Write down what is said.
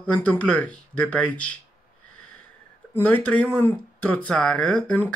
Întâmplări de pe aici. Noi trăim într-o țară în